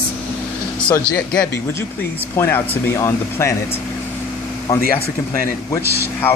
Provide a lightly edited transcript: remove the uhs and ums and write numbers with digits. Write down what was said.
So, Gabby, would you please point out to me on the planet, on the African planet, which house